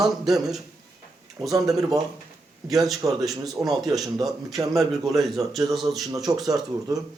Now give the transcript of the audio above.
Ozan Demirbağ genç kardeşimiz 16 yaşında mükemmel bir gole imza, ceza sahası dışında çok sert vurdu.